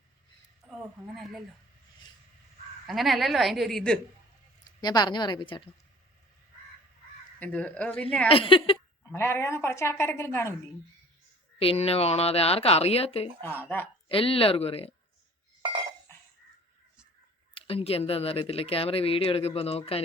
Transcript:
ഓ, അങ്ങനെയല്ലല്ലോ, അങ്ങനെയല്ലല്ലോ അതിന്റെ ഒരു ഇത്. ഞാൻ പറഞ്ഞു പറയിപ്പിച്ചാട്ടോ. എന്ത്? ഓ, പിന്നെ നമ്മളെ അറിയാവുന്ന കുറച്ച് ആൾക്കാരെങ്കിലും കാണൂലേ? പിന്നെ കാണാതെ ആർക്കാ അറിയാത്തേ? ആ, അതാ. എല്ലാവർക്കും അറിയാം. എനിക്ക് എന്താണെന്ന് അറിയത്തില്ല, ക്യാമറ വീഡിയോ എടുക്കുമ്പോ നോക്കാൻ.